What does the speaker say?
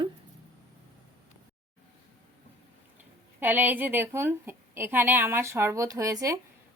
তাহলে এই যে দেখুন, এখানে আমার শরবত হয়েছে।